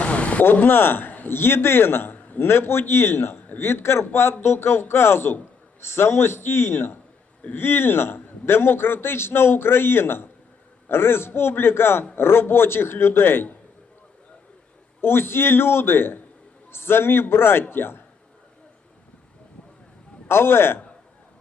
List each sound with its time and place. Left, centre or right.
0.0 s a sound: left
0.5 s a man's voice: left
15.0 s a man's voice: left
20.2 s a man's voice: left